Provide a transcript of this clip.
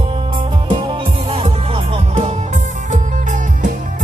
มีลีลาที่ฟ้อนพร้อมน้อง